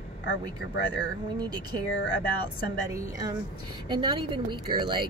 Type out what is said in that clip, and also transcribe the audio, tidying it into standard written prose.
our weaker brother. We need to care about somebody, and not even weaker. Like,